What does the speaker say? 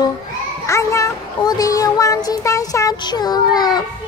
哎呀，我的也忘记带下去了。